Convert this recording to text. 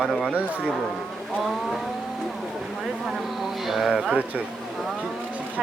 반응하는 수리부엉이. 말을 타는 부엉이. 예, 그렇죠.